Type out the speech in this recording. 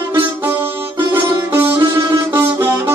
(no speech)